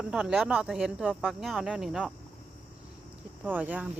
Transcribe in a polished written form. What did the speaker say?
ท่อนแล้วเนาะถ้าเห็นถั่วฝักยาวแนวนี้เนาะ คิดพ่อย่าง